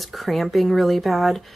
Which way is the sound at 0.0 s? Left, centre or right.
Centre.